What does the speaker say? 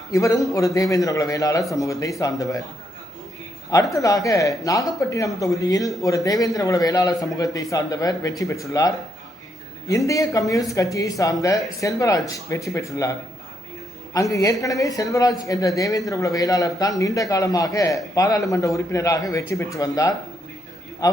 இவரும் ஒரு தேவேந்திரகுல வேளாளர் சமூகத்தை சார்ந்தவர். அடுத்ததாக நாகப்பட்டினம் தொகுதியில் ஒரு தேவேந்திரகுல வேளாளர் சமூகத்தை சார்ந்தவர் வெற்றி பெற்றுள்ளார். இந்திய கம்யூனிஸ்ட் கட்சியை சார்ந்த செல்வராஜ் வெற்றி பெற்றுள்ளார். அங்கு ஏற்கனவே செல்வராஜ் என்ற தேவேந்திரகுல வேளாளர் தான் நீண்ட காலமாக பாராளுமன்ற உறுப்பினராக வெற்றி பெற்று வந்தார்.